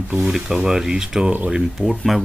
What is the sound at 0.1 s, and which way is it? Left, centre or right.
Speech, centre.